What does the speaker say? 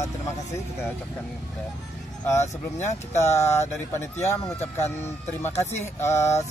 Terima kasih kita ucapkan. Sebelumnya kita dari panitia mengucapkan terima kasih.